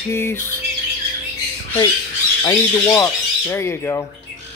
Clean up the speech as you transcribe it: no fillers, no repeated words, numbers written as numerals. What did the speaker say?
Peace. Hey, I need to walk. There you go.